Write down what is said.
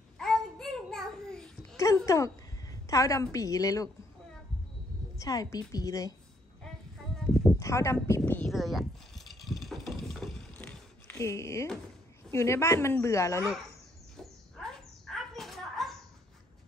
กันตก เท้าดำปีเลยลูก ใช่ปีปีเลย เท้าดำปีปีเลยอ่ะ เอ๋ อยู่ในบ้านมันเบื่อแล้วลูก